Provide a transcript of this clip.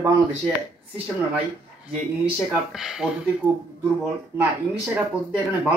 বাংলাদেশে সিস্টেমটা নাই যে ইংলিশ শেখার পদ্ধতি খুব দুর্বল না, ইংলিশ শেখার পদ্ধতি এখানে ভালো।